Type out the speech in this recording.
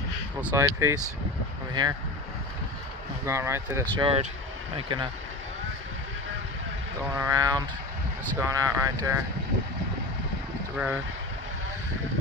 Little side piece over here. I'm going right through this yard, making a going around. It's going out right there. The road.